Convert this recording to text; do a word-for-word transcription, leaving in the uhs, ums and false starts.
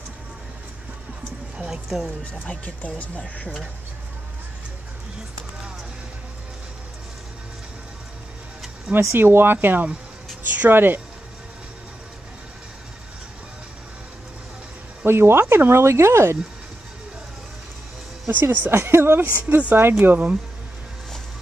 I like those. I might get those. I'm not sure. Yes, they are. I'm gonna see you walk in them. Strut it. Well, you walk in them really good. Let's see the side. Let me see the side view of them.